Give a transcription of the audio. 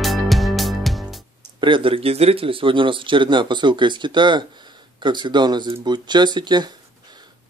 Привет, дорогие зрители! Сегодня у нас очередная посылка из Китая. Как всегда, у нас здесь будут часики.